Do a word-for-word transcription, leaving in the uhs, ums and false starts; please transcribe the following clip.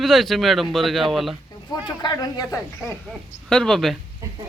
जायचं मॅडम बरं गावाला. फोटो काढून घेत आहे. हर बाब्या.